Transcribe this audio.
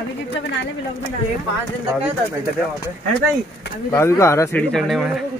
भाभी बैठे थे वहाँ पे। भाभी को आ रहा सीढ़ी चढ़ने में।